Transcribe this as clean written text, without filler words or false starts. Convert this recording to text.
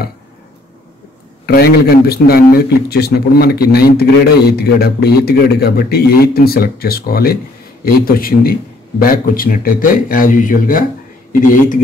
Triangle కనిపిస్తుంది, దాని మీద క్లిక్ చేసినప్పుడు మనకి 9th grade 8th grade, అప్పుడు 8th grade కాబట్టి 8thని సెలెక్ట్ చేసుకోవాలి. 8th వచ్చింది. బ్యాక్ వచ్చినట్టయితే యాజ్ యూజువల్గా ఇది 8th.